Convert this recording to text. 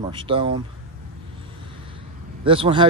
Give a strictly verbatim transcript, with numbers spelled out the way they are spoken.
or stow them. This one has